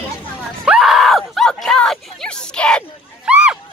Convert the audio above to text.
Oh! Oh God! Your skin! Ah!